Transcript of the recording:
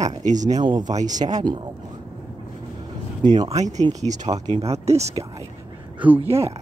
Is now a vice admiral. You know, I think he's talking about this guy, who, yeah,